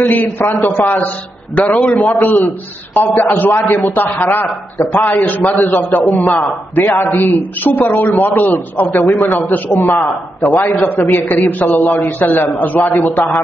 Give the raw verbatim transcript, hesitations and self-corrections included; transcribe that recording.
In front of us the role models of the Azwaj Mutahharat, the pious mothers of the Ummah. They are the super role models of the women of this Ummah, the wives of Nabi Kareem sallallahu alaihi wasallam, Azwaj Mutahharat.